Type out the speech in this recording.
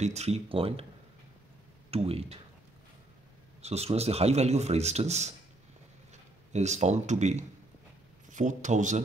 3.28. So students, the high value of resistance is found to be 4000.